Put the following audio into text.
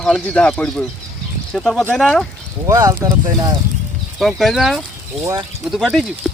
હળજી દા પડી પડ્યું. ખેતરમાં જઈને આવ્યો? હોવે, હાલ તરત જઈને આવ્યો. તો કઈ આવ્યો? હોવે. બધું પટી ગયું?